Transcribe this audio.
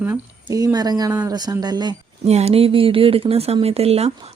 ഈ മരം കാണാൻ നല്ല രസമുണ്ടല്ലേ? ഞാൻ ഈ വീഡിയോ എടുക്കുന്ന സമയത്തെല്ലാം.